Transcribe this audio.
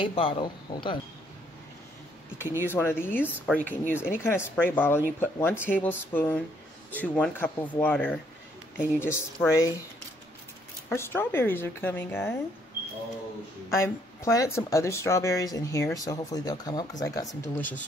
Bottle, hold on. You can use one of these, or you can use any kind of spray bottle, and you put 1 tablespoon to 1 cup of water, and you just spray. Our strawberries are coming, guys. I planted some other strawberries in here, so hopefully they'll come up because I got some delicious.